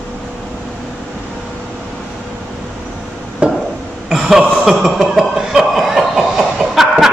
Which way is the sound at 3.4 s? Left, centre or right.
Centre.